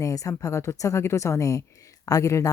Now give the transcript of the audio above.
산파가 도착하기도 전에 아기를